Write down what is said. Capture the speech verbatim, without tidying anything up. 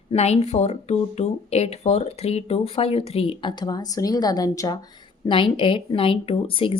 nine four two two eight four three two five three अथवा सुनील दादांच्या nine eight nine two six.